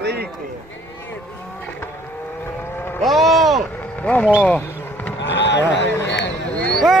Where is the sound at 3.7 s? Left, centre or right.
Centre.